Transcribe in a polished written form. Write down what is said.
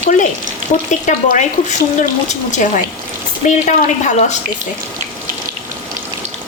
করলে প্রত্যেকটা বড়াই খুব সুন্দর মুচমুচে হয়, স্মেলটা অনেক ভালো আসতেছে।